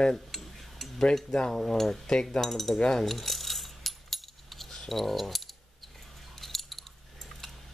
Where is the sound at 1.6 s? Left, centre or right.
Centre.